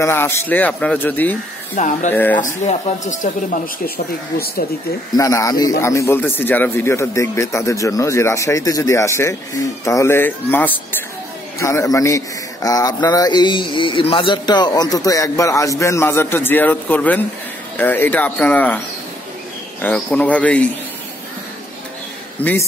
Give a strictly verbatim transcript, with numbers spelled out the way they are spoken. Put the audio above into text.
আপনারা আসলে আপনারা যদি না আমরা আসলে আপনার চেষ্টা করে মানুষকে সঠিক বুঝটা দিতে। না না আমি আমি বলতেছি যারা ভিডিওটা দেখবে তাদের জন্য, যে রাজশাহীতে যদি আসে তাহলে মাস্ট মানে আপনারা এই মাজারটা অন্তত একবার আসবেন, মাজারটা জিয়ারত করবেন। এটা আপনারা কোনোভাবেই মিস।